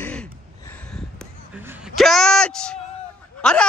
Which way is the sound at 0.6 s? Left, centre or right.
Centre.